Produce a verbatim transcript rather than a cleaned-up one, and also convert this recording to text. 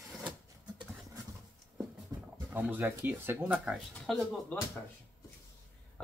Vamos ver aqui a segunda caixa. Olha, duas caixas.